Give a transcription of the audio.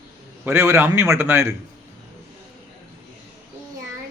ஒரே ஒரு அம்மி மட்டும்தான் இருக்குது.